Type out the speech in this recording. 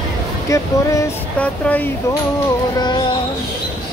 Que por esta traidora.